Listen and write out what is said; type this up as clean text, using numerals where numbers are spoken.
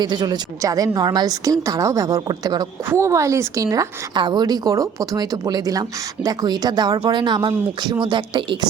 পেতে চলেছো। যাদের নর্মাল স্কিন তারাও ব্যবহার করতে পারো, খুব অয়েলি স্কিনরা অ্যাভয়েডই করো, প্রথমেই তো বলে দিলাম। দেখো এটা দেওয়ার পরে না আমার মুখের মধ্যে একটা।